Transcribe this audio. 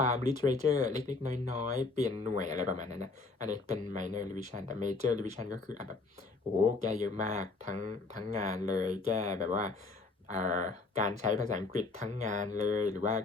ความ literature เล็กๆ น้อยๆ เปลี่ยนหน่วยอะไรประมาณนั้นนะ อันนี้เป็น minor revision แต่ major revision ก็คืออ่ะแบบโอ้โหแก้เยอะมากทั้งงานเลย แก้แบบว่าการใช้ภาษาอังกฤษทั้งงานเลย หรือว่า